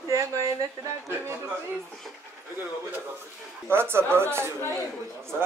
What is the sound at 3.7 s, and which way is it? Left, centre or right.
Speech, right.